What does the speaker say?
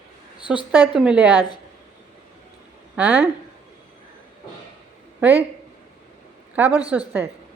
सुस्त आहे तुम्ही लय आज. हां, होय, का बरं सुस्त आहेत?